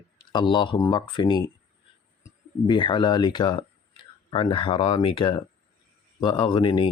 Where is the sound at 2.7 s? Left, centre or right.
Centre.